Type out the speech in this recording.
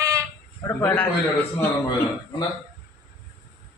അവിടെ പോയടാ. പോയില്ല, ഡ്രസ് മാറാൻ പോയതാണ്. കണ്ടാ?